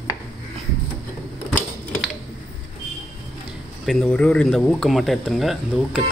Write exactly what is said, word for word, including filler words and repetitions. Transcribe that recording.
இப்போ இந்த ஒரு ஒரு இந்த ஊக்கை மட்டும் எடுத்துருங்க. இந்த ஊக்கை.